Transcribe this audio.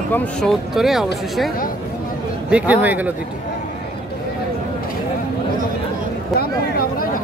কম 70-এ অবশেষে বিক্রি হয়ে গেল দুটি।